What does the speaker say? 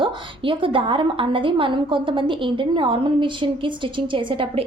ఈ యొక్క దారం అన్నది మనం కొంతమంది ఏంటంటే నార్మల్ మిషన్కి స్టిచ్చింగ్ చేసేటప్పుడు.